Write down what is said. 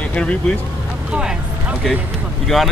Interview, please. Of course. Okay. You got